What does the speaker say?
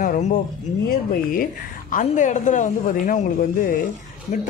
ரொம்ப நியர்பை. அந்த இடத்துல வந்து பார்த்திங்கன்னா உங்களுக்கு வந்து மெட்ரோ.